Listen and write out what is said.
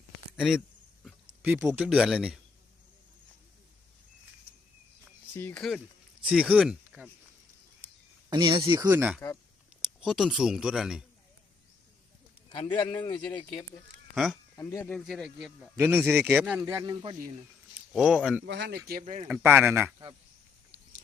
อันนี้พี่ปลูกจักเดือนเลยนี่ 4 คืน 4 คืน ครับ อันนี้นะ4 คืนนะครับ โคตรต้นสูงตัวละนี่ คันเดือนหนึงนี่สิได้เก็บเด้ ฮะ คันเดือนหนึงสิได้เก็บละ เดือนหนึ่งสิได้เก็บ นั่นเดือนหนึงพอดีนะ โอ้อัน บ่ทันได้เก็บเลยนะ อันป้านั่นนะครับ